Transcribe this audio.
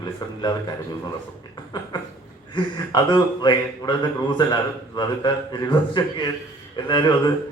Glycerin ഇല്ലാതെ കരഞ്ഞു എന്നുള്ള സത്യം. അത് കൂടെ ക്രൂസ് അല്ല, അതൊക്കെ എല്ലാവരും അത്.